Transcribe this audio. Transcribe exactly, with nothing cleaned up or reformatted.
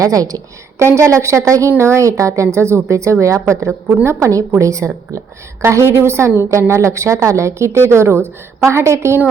जायचे. त्यांच्या लक्षातही न येता त्यांचं झोपेचं वेळापत्रक पूर्णपणे पुढे सरकलं. काही दिवसांनी त्यांना लक्षात आलं की ते दररोज पहाटे तीन.